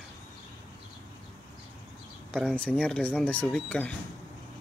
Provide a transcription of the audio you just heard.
Para enseñarles dónde se ubica.